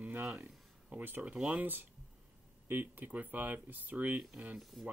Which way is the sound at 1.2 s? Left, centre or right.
Right.